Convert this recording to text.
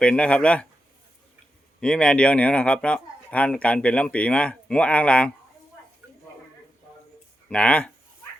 เป็นนะครับแล้ว นี่แม่เดียวเนี่ยนะครับเนาะผ่านการเป็นลำปีมางัวอ่างลาง หนา